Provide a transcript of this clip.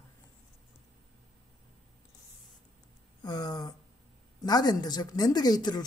Not AND, 즉 NAND 게이트를.